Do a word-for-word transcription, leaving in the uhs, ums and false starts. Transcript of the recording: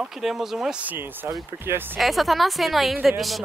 Não queremos um assim, sabe? Porque assim... Essa tá nascendo ainda, bichinho.